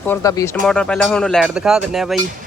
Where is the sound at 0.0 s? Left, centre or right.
Centre.